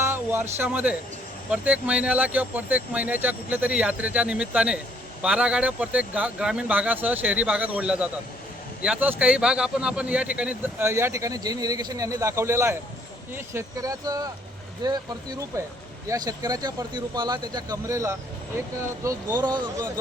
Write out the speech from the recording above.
वर्षामध्ये प्रत्येक महिन्याला किंवा प्रत्येक महिन्याच्या कुठल्या तरी यात्रेच्या निमित्ताने 12 गाड्या प्रत्येक ग्रामीण भागासह शहरी भागात ओढल्या जातात. याचाच काही भाग आपण आपण या ठिकाणी जैन इरिगेशन यांनी दाखवलेला आहे की शेतकऱ्याचं जे प्रतिरूप आहे, या शेतकऱ्याच्या प्रतिरूपाला त्याच्या कमरेला एक जो दोर.